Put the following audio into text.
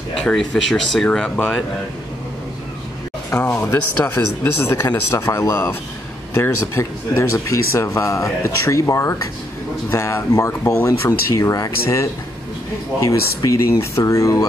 Carrie Fisher cigarette butt. Oh, this is the kind of stuff I love. There's a piece of the tree bark that Marc Bolan from T-Rex hit. He was speeding through.